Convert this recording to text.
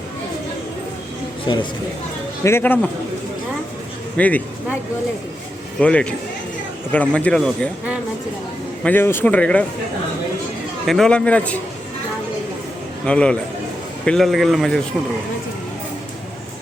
సరే సరే. మీది ఎక్కడమ్మా? మీది? గోలేటి. అక్కడ మంచిర్యాల. ఓకే, మంచిగా చూసుకుంటారు ఇక్కడ. ఎన్ని రోజుల మీరు వచ్చి? 4 రోజులే. పిల్లలకి వెళ్ళిన మంచిగా చూసుకుంటారు.